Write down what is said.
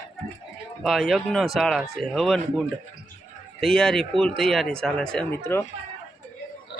આ યજ્ઞશાળા છે, હવન કુંડ. તૈયારી, ફૂલ તૈયારી ચાલે છે મિત્રો.